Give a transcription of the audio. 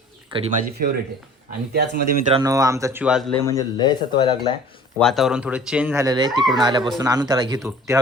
कढी माझी फेवरेट आहे. आणि त्याचमध्ये मित्रांनो, आमचा चिऊ आज लय म्हणजे लय सतवायला लागलाय. वातावरण थोडं चेंज झालेलं आहे तिकडून आल्यापासून. आणून त्याला घेतो. ते.